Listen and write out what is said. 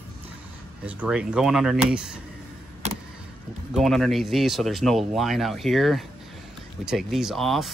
is great. And going underneath these so there's no line out here. We take these off.